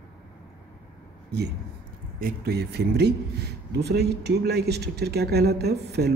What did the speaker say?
ये एक तो ये फिम्ब्री, दूसरा ये tube like structure क्या कहलाता है?